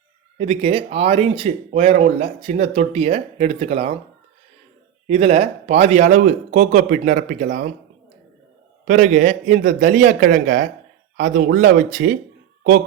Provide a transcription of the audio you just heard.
இதுக்கு 6 இன்ச்சு உயரம் உள்ள சின்ன தொட்டியை எடுத்துக்கலாம். இதில் பாதி அளவு கோகோபீட் நிரப்பிக்கலாம். பிறகு இந்த தலியா கிழங்கை அது உள்ளே வச்சு கோகோ.